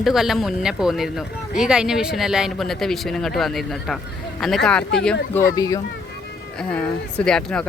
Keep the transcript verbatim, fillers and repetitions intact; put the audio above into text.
രണ്ട് കൊല്ലം മുന്നേ പോന്നിരുന്നു. ഈ കഴിഞ്ഞ വിഷുവിനല്ല, അതിന് മുന്നത്തെ വിഷുവിന് ഇങ്ങോട്ട് വന്നിരുന്നു കേട്ടോ. അന്ന് കാർത്തികും ഗോപിയും സുധിയാട്ടനും ഒക്കെ.